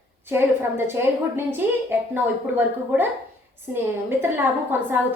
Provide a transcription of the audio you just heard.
From the childhood నుంచి at now ఇప్పుడు వరకు కూడా మిత్రలాభం కొనసాగుతూ.